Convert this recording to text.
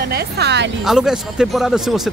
Né, Salles? Aluguéis para temporada se você